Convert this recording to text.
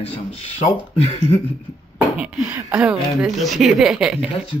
And some salt. Oh, and see that. You have to.